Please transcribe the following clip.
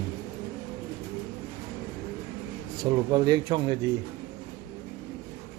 สรุปว่าเลี้ยงช่องได้ดี